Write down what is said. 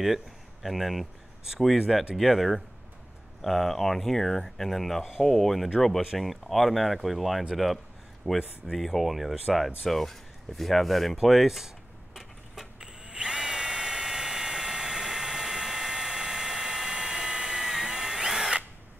It and then squeeze that together on here, and then the hole in the drill bushing automatically lines it up with the hole on the other side. So if you have that in place,